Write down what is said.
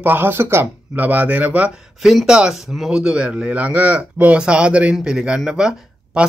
පහසුකම් ලබා දෙනවා. ෆින්තාස් මුහුදු වෙරළේ ළඟ බොහෝ සාදරයෙන් පිළිගන්නවා.